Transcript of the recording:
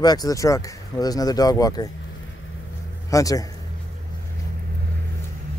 Back to the truck where there's another dog walker. Hunter.